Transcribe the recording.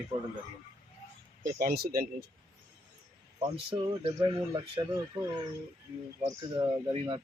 అయిపోవడం జరిగింది. ఫండ్స్ దేంట్లో నుంచి? ఫండ్స్ 73 లక్షలకు ఈ వర్క్ జరిగినట్టు.